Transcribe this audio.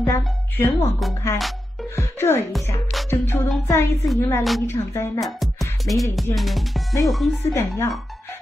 单，全网公开。这一下，郑秋冬再一次迎来了一场灾难，没脸见人，没有公司敢要。